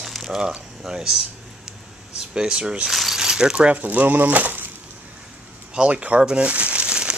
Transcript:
Ah, nice. Spacers, aircraft aluminum, polycarbonate.